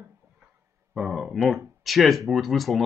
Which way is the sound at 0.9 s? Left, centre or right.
Centre.